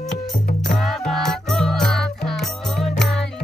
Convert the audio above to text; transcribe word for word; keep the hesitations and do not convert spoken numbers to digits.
बाबाको आँखाको नानी।